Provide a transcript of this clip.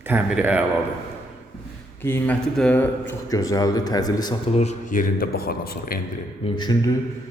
Təmiri əladır. Qiyməti də çox gözəldir, təcili satılır. Yerində baxandan sonra endirim mümkündür.